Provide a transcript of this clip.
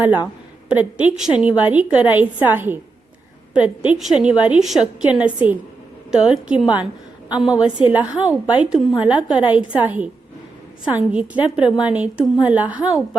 मला प्रत्येक शनिवारी करायचा आहे. प्रत्येक शनिवारी शक्य नसेल तर किमान अमावस्येला हा उपाय तुम्हाला करायचा आहे. सांगितल्याप्रमाणे तुम्हाला हा उपाय.